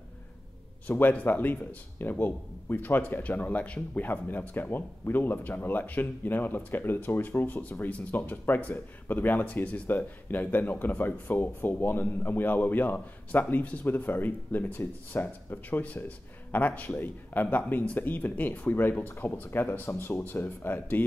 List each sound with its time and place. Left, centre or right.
0.8 s speech: left